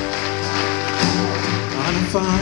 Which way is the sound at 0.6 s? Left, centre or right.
Centre.